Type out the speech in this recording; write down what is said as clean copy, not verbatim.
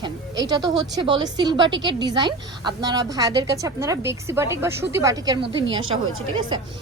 এটা তো হচ্ছে বলে সিল্ক বাটিকের ডিজাইন। আপনারা ভাইয়াদের কাছে আপনারা বেক্সি বাটিক বা সুতি বাটিকের মধ্যে নিয়ে আসা হয়েছে, ঠিক আছে।